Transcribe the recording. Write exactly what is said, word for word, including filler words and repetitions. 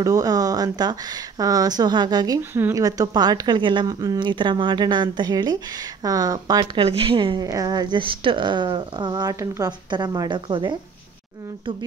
ಅಂತ. ಸೊ ಹಾಗಾಗಿ ಇವತ್ತು ಪಾಟ್ಗಳಿಗೆಲ್ಲ ಈ ಥರ ಮಾಡೋಣ ಅಂತ ಹೇಳಿ ಪಾಟ್ಗಳಿಗೆ just art and craft ಥರ ಮಾಡೋಕ್ಕೆ ಹೋದೆ. To B.